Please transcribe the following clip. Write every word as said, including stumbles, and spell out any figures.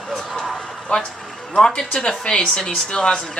What? Rocket to the face and he still hasn't